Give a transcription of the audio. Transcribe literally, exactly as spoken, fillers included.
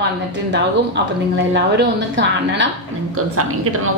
വന്നിട്ടുണ്ടാകും. അപ്പം നിങ്ങളെല്ലാവരും ഒന്ന് കാണണം. നിങ്ങൾക്കൊന്ന് സമയം കിട്ടണം.